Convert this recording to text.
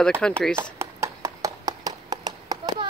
Other countries. Bye-bye.